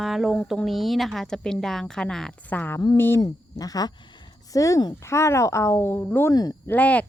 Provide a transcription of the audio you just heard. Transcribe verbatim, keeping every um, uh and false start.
มาลงตรงนี้นะคะจะเป็นดางขนาด สาม มิลนะคะ ซึ่งถ้าเราเอารุ่นแรก